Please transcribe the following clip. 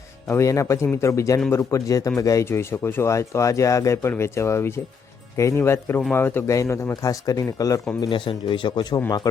હવે એના પછી મિત્રો, બીજા નંબર ઉપર જે તમે ગાય જોઈ શકો છો, તો આજે આ ગાય પણ વેચાવા આવી છે. ગાયની વાત કરવામાં આવે તો ગાયનો તમે ખાસ કરીને કલર કોમ્બિનેશન જોઈ શકો છો. માકડ.